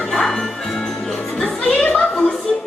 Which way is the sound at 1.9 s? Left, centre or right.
Centre.